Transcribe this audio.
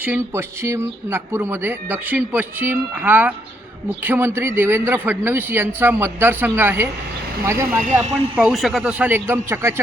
दक्षिण पश्चिम नागपूरमध्ये दक्षिण पश्चिम हा मुख्यमंत्री देवेंद्र फडणवीस यांचा मतदारसंघ आहे. माझ्या मागे आपण पाहू शकत असाल, एकदम चकाचक.